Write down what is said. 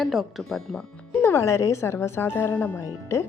ഞാൻ ഡോക്ടർ പത്മ. ഇന്ന് വളരെ സർവ്വസാധാരണമായിട്ട്